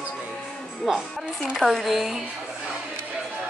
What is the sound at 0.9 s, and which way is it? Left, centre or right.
Speech, centre.